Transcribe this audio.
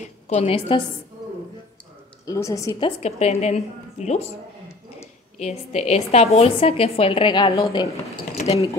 Con estas lucecitas que prenden luz. Esta bolsa que fue el regalo de mi